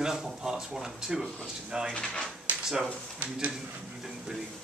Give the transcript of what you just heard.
Up on parts 1 and 2 of question 9, so you didn't really.